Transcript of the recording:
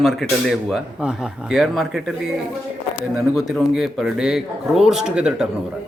ಮಾರ್ಕೆಟಲ್ಲೇ ಹೂವು. ಹಾಂ ಹಾಂ ಹಾಂ KR ಮಾರ್ಕೆಟಲ್ಲಿ ನನಗೆ ಗೊತ್ತಿರೋಂಗೆ per day crores together turn over.